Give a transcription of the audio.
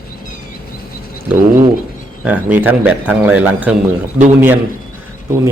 ดู มีทั้งแบตทั้งอะไรลังเครื่องมือครับดูเนียน ดูเนียน